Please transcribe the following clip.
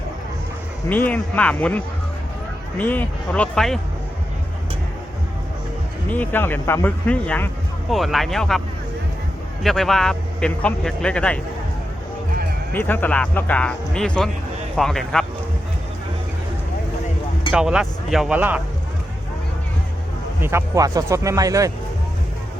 มีม้าหมุน มีรถไฟ มีเครื่องเล่นปลาหมึก มีหยังโอ้หลายแนวครับ เรียกได้ว่าเป็นคอมเพล็กซ์เลยก็ได้ มีทั้งตลาดแล้วก็มีโซนของเล่นครับ เกาลัดเยาวราช นี่ครับขวดสดๆใหม่ๆเลย